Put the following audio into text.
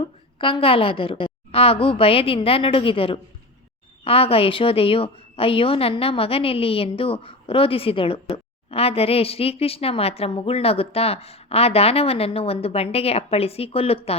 ಕಂಗಾಲಾದರು ಹಾಗೂ ಭಯದಿಂದ ನಡುಗಿದರು. ಆಗ ಯಶೋದೆಯು ಅಯ್ಯೋ ನನ್ನ ಮಗನೆಲ್ಲಿ ಎಂದು ರೋದಿಸಿದಳು. ಆದರೆ ಶ್ರೀಕೃಷ್ಣ ಮಾತ್ರ ಮುಗುಳ್ನಗುತ್ತಾ ಆ ದಾನವನನ್ನು ಒಂದು ಬಂಡೆಗೆ ಅಪ್ಪಳಿಸಿ ಕೊಲ್ಲುತ್ತಾನೆ.